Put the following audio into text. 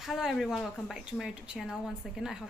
Hello everyone, welcome back to my YouTube channel once again. I hope